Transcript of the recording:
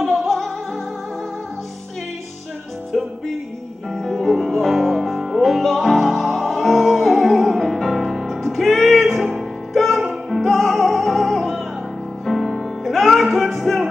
Of us ceases to be, oh Lord, oh Lord. The kids have come and gone, and I could still.